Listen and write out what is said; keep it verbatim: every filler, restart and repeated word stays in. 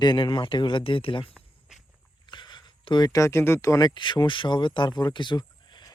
ড্রেনের মাটিগুলো দিয়ে দিলাম। তো এটা কিন্তু অনেক সমস্যা হবে, তারপরে কিছু।